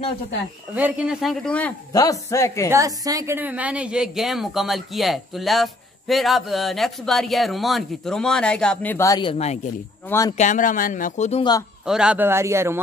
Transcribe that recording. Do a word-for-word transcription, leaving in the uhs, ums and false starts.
हो चुका है। फिर कितने सेकंड हुए हैं? दस सेकंड। दस सेकंड में मैंने ये गेम मुकम्मल किया है। तो लास्ट फिर अब नेक्स्ट बारी है रोमान की, तो रोमान आएगा अपने बारी आजमाने के लिए। रोमान कैमरा मैन मैं खुद हूँ और आप बारी है रोमान।